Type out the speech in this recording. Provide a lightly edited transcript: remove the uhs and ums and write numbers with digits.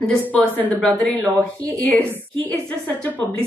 This person, the brother-in-law, he is just such a